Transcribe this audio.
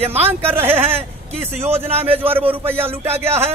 ये मांग कर रहे हैं कि इस योजना में जो अरबों रुपया लूटा गया है।